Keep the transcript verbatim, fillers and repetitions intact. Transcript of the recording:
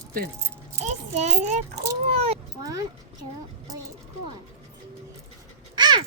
Ten. It says a coin. One, two, three, four. Ah!